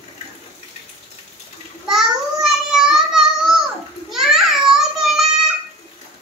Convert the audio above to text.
बहू, अरे ओ बहू, यहाँ आओ थोड़ा।